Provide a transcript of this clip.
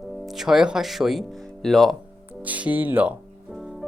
ছয় হস্যই ল, ছিল।